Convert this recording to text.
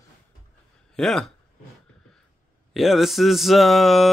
Yeah. Yeah, this is,